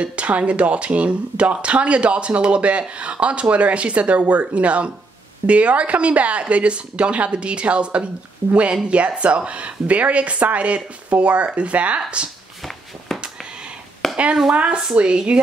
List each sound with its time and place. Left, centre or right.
0.0 s speech: right
13.1 s a sound: centre
14.1 s speech: right